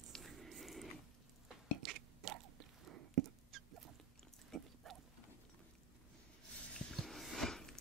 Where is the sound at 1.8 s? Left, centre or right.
Right.